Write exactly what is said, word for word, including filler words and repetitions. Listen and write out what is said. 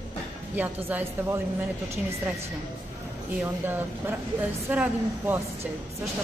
Ja to zaista volim i mene to čini srećnom. I onda sve radim po osjećaju. Sve što